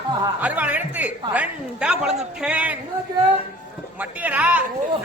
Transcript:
அருவாளை எடுத்து ரெண்டா பொழந்துட்டேன். மட்டியடா.